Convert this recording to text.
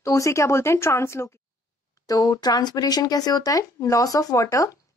तो उसे क्या बोलते हैं? ट्रांसलोकेशन। तो ट्रांसपिरेशन कैसे होता है? Loss of water.